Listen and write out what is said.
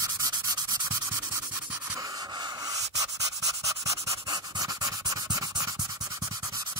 (no speech)